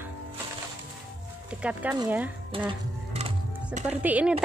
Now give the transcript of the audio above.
Dekatkan ya. Nah, seperti ini.